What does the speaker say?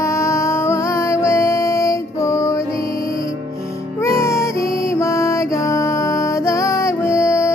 I wait for thee. Ready, my God, thy will.